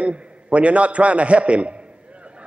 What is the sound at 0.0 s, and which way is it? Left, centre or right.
A man's voice, right.